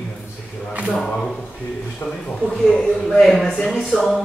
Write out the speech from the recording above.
Não sei o que lá, Não. logo porque eles também vão. Porque, mas eles são.